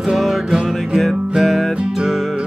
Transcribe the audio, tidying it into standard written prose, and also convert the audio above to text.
Are gonna get better.